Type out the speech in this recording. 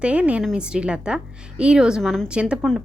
నేను మీ శ్రీలత. ఈరోజు మనం చింతపండు